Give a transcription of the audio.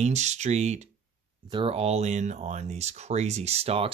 Street, they're all in on these crazy stocks.